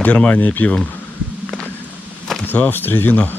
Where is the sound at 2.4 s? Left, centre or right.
Left.